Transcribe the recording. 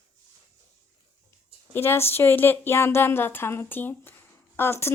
Biraz şöyle yandan da tanıtayım. Altın.